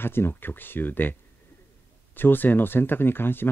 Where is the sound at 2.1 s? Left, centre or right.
Left.